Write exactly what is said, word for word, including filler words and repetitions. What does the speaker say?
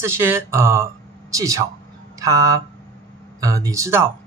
这些呃技巧，它呃你知道。